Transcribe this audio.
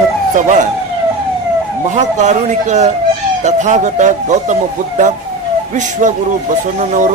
ಮಹೋತ್ಸವ ಮಹಾಕಾರುಣಿಕ ತಥಾಗತ ಗೌತಮ ಬುದ್ಧ ವಿಶ್ವಗುರು ಬಸವಣ್ಣನವರು.